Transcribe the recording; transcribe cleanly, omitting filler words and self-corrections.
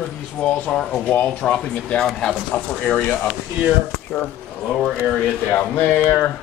These walls are a wall dropping it down, have an upper area up here, Sure. A lower area down there.